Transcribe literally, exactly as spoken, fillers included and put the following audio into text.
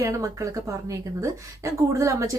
മക്കളൊക്കെ പറഞ്ഞേക്കുന്നത്. ഞാൻ കൂടുതൽ അമ്മച്ചി.